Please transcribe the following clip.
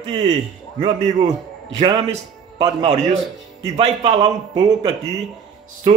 Meu amigo James, Padre Maurício, que vai falar um pouco aqui sobre.